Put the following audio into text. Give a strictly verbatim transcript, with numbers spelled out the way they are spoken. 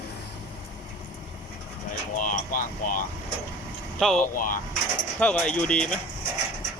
ใหญ่กว่ากว้างกว่า เท่า กว่า เท่ากับไอยูดีไหม?